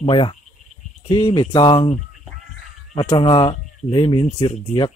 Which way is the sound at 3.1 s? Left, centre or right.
Centre.